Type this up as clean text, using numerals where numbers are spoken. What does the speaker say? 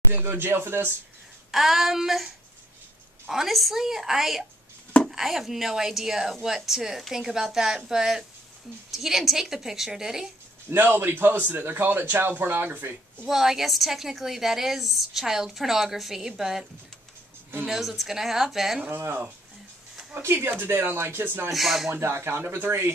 Gonna go to jail for this? Honestly, I have no idea what to think about that, but he didn't take the picture, did he? No, but he posted it. They're calling it child pornography. Well, I guess technically that is child pornography, but who knows what's gonna happen? I don't know. I'll keep you up to date online, kiss951.com. Number 3.